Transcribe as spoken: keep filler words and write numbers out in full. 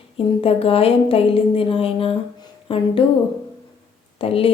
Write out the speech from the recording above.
ఇంత గాయం తగిలింది నాయనా అంటూ తల్లి.